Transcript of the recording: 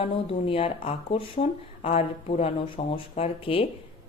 দুনিয়ার আকর্ষণ আর পুরানো সংস্কারকে।